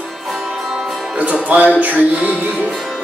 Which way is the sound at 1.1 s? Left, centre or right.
Right.